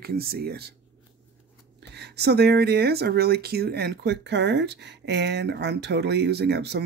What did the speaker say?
Can see it. So there it is, a really cute and quick card, and I'm totally using up some